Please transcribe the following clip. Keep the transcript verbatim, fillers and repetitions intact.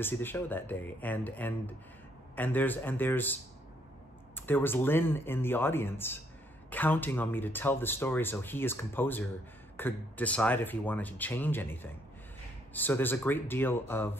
See the show that day. And, and, and there's, and there's, there was Lin in the audience counting on me to tell the story so he as composer could decide if he wanted to change anything. So there's a great deal of